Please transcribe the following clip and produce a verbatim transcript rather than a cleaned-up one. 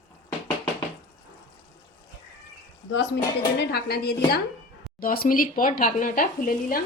দশ মিনিটের জন্য ঢাকনা দিয়ে দিলাম। দশ মিনিট পর ঢাকনাটা খুলে নিলাম।